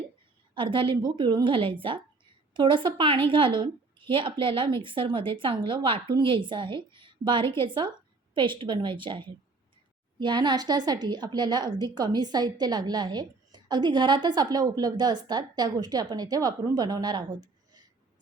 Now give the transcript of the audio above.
अर्धा लिंबू पिळून घालायचा. थोडंसं पाणी घालून हे आपल्याला मिक्सरमध्ये चांगलं वाटून घ्यायचं आहे. बारीक याचं पेस्ट बनवायचे आहे. या नाश्त्यासाठी आपल्याला अगदी कमी साहित्य लागलं आहे. अगदी घरातच आपल्या उपलब्ध असतात त्या गोष्टी आपण इथे वापरून बनवणार आहोत.